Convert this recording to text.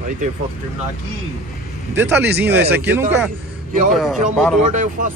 Aí tem falta terminar aqui. Detalhezinho, né? Isso aqui nunca. Que a hora que eu tirar o motor, daí eu faço.